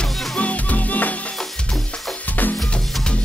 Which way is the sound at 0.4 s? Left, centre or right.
Left.